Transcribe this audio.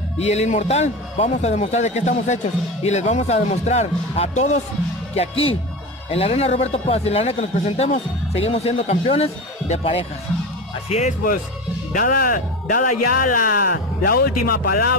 Y el Inmortal, vamos a demostrar de qué estamos hechos y les vamos a demostrar a todos que aquí, en la Arena Roberto Paz, en la arena que nos presentemos, seguimos siendo campeones de parejas. Así es, pues, dada ya la última palabra.